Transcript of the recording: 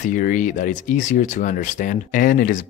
Theory that is easier to understand, and it is